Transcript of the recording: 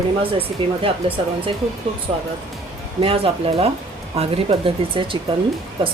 पौर्णिमाज रेसिपीमध्ये आपल्या सर्वांचे खूप खूप स्वागत. मी आज आपल्याला आगरी पद्धतीचे चिकन कसं